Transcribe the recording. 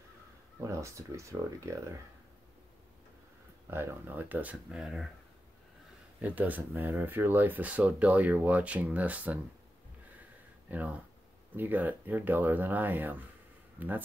What else did we throw together? I don't know. It doesn't matter. It doesn't matter. If your life is so dull you're watching this, then, you know, you got it. You're duller than I am. And that's